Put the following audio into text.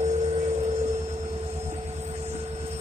(no speech)